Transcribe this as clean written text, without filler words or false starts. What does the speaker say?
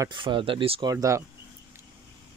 That is called the.